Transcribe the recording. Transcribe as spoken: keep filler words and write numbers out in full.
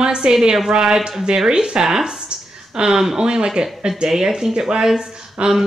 I wanna say they arrived very fast, um, only like a, a day I think it was. Um,